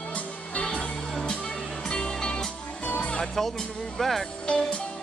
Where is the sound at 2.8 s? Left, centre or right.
Left.